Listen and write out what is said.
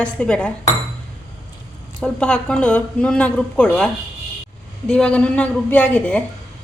ಜಾಸ್ತಿ ಬೇಡ, ಸ್ವಲ್ಪ ಹಾಕ್ಕೊಂಡು ನುಣ್ಣಗೆ ರುಬ್ಕೊಳ್ಳುವ. ಇದು ಇವಾಗ ನುಣ್ಣಗೆ ರುಬ್ಬಿ ಆಗಿದೆ.